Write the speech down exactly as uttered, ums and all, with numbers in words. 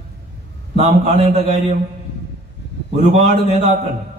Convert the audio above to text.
നാം കാണേണ്ട കാര്യം, ഒരുപാട് നേതാക്കൾ.